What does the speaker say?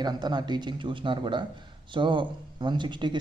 మీరంతా నా టీచింగ్ చూసినారు కూడా. సో 160కి.